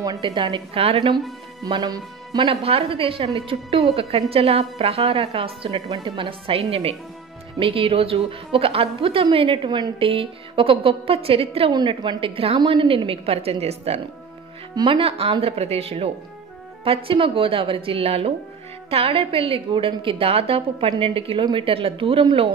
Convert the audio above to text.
అంటే దానికి కారణం మనం మన భారతదేశాన్ని చుట్టూ ఒక కంచెలా ప్రహారా కాస్తున్నటువంటి మన సైన్యమే. మీకు ఈరోజు ఒక అద్భుతమైనటువంటి ఒక గొప్ప చరిత్ర ఉన్నటువంటి గ్రామాన్ని నేను మీకు పరిచయం చేస్తాను. మన ఆంధ్రప్రదేశ్లో పశ్చిమ గోదావరి జిల్లాలో తాడేపల్లిగూడెంకి దాదాపు 12 కిలోమీటర్ల దూరంలో.